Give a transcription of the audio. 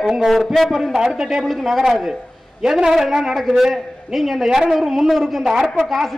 உங்க ஒரு பேப்பர் இந்த அடுத்த டேபிளுக்கு நகராது. எதனால இதெல்லாம் நடக்குது? நீங்க இந்த 200 300க்கு இந்த அற்ப காசு.